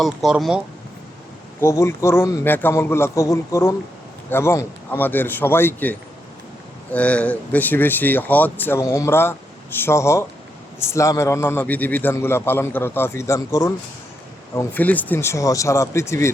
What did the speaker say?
কর্ম কবুল করুন, নেকামলগুলা কবুল করুন এবং আমাদের সবাইকে বেশি বেশি হজ এবং উমরা সহ ইসলামের অন্যান্য বিধিবিধানগুলো পালন করার তৌফিক দান করুন এবং ফিলিস্তিন সহ সারা পৃথিবীর।